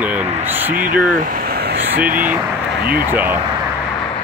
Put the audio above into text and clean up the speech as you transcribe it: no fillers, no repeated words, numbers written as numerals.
In Cedar City, Utah.